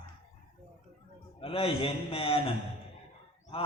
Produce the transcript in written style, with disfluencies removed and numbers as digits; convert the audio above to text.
ก็เลยเห็นแม่นั่นพ